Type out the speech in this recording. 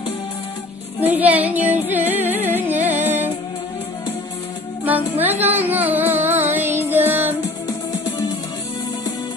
Güzel yüzüne bakmaz olaydım.